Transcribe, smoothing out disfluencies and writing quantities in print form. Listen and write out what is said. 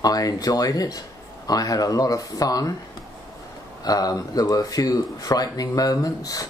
I enjoyed it. I had a lot of fun. There were a few frightening moments.